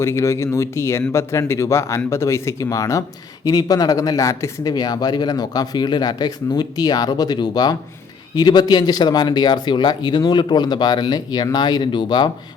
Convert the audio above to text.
ഒരു കിലോയ്ക്ക് 182 രൂപ 50 പൈസയ്ക്കുമാണ്. ഇനിയിപ്പോൾ നടക്കുന്ന ലാറ്റക്സിന്റെ വ്യാപാരി വില നോക്കാം. ഫീൽഡ് ലാറ്റക്സ് 160 രൂപ. 25% DRC ഉള്ള 200 ലിറ്ററോളം ബാരലിന് 8000 രൂപ.